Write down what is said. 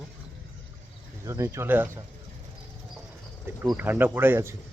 সেই জন্যই চলে আসা। একটু ঠান্ডা পড়ে গেছে।